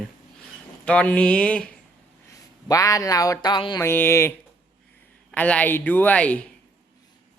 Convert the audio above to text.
ตอนนี้ บ้านเราต้องมี อะไรด้วย